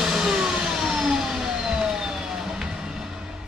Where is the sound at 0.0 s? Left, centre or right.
Centre.